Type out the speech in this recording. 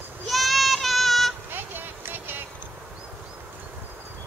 Gyere! Megyek, megyek!